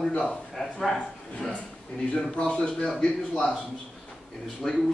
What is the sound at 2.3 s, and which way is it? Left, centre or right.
Speech, left.